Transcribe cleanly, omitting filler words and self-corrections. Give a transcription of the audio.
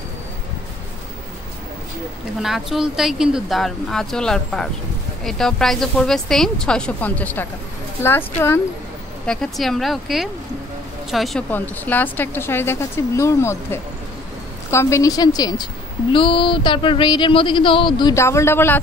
দেখুন আঁচলটাই কিন্তু দারুণ, আঁচল আর পাড়। এটাও প্রাইসও পড়বে সেম 650 টাকা। লাস্ট ওয়ান দেখাচ্ছি আমরা, ওকে 650। লাস্ট একটা শাড়ি দেখাচ্ছি ব্লুর মধ্যে, combination change, blue তারপর রেডের মধ্যে কিন্তু দুই ডাবল ডাবল।